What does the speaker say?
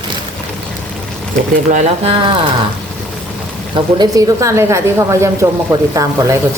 สุกเรียบร้อยแล้วค่ะ ขอบคุณ FC ทุกท่านเลยค่ะ ที่เข้ามาเยี่ยมชมมากดติดตามกดไลค์กด